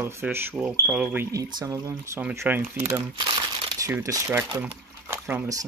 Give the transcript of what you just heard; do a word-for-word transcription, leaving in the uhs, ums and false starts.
The fish will probably eat some of them, so I'm gonna try and feed them to distract them from the snake.